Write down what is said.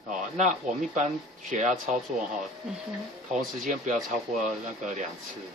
哦，那我们一般血压操作哈，同时间不要超过那个2次。